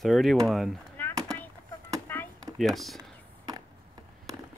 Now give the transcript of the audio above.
31. Yes.